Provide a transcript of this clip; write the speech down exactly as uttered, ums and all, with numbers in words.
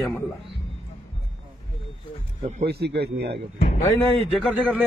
हमन ला। तो कोई शिकायत नहीं आएगा? नहीं नहीं, जेकर जेकर ले।